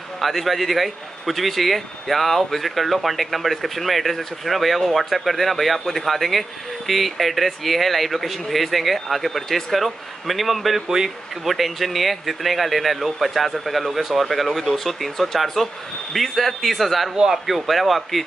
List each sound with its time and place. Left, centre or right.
0.2 s a man's voice: centre